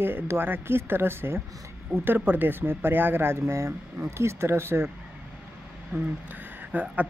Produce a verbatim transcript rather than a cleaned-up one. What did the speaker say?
द्वारा किस तरह से उत्तर प्रदेश में प्रयागराज में किस तरह से।